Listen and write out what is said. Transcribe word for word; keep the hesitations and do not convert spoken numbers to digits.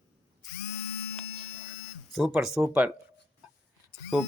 Super super.